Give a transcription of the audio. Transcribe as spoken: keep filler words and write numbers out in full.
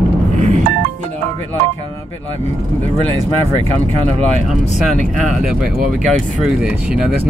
You know, a bit like um, a bit like the Relentless Maverick. I'm kind of like I'm sounding out a little bit while we go through this. You know, there's.